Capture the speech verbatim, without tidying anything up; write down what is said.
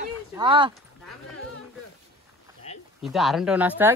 हा. इथं हरण ठेवून असतात.